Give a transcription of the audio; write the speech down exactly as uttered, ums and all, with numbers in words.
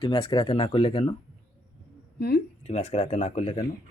তুমি আজকে রাতে না করলে কেন? হুম? তুমি আজকে রাতে না করলে কেন?